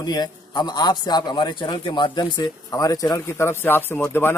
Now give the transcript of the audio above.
है। हम आपसे, आप हमारे चैनल के माध्यम से, हमारे चैनल की तरफ से आपसे मुअद्दबाना।